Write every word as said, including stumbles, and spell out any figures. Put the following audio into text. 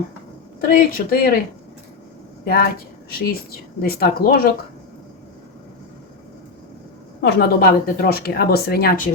Три, чотири, п'ять, шість, десь так ложок. Можна додати трошки або свинячих.